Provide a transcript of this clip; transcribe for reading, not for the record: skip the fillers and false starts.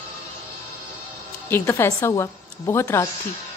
एक दफ़ा ऐसा हुआ, बहुत रात थी।